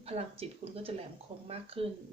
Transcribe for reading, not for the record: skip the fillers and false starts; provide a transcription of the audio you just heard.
พลังจิตคุณก็จะแหลมคมมากขึ้น